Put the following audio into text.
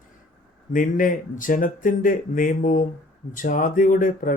നിന്നെ ജനത്തിന്റെ നിയമവും ജാതിയുടെ